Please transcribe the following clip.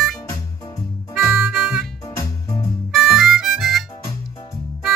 (no speech)